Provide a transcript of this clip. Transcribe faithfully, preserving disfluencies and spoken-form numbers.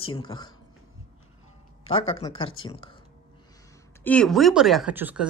Картинках. Так, как на картинках. И выбор, я хочу сказать,